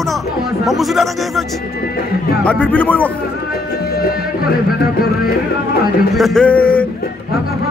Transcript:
Na Mamou Zidane a ngay fecc. Arbitre bi li muy wax.